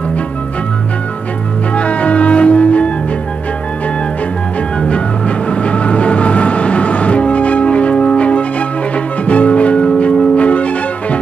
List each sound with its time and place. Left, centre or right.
1.8 s music: left
4.7 s music: left
5.5 s train: left